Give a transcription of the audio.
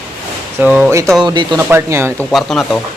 So, ito dito na part ngayon, itong kwarto na to.